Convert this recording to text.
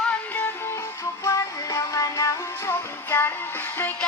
อนดึกทุกวันแล้วมานั่งชมจันทร์ด้วยกัน